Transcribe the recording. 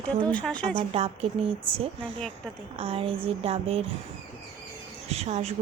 এখন আবার ডাব কেটে নিচ্ছে। নাকি একটাতেই? আর এই যে ডাবের শাঁসগুলো।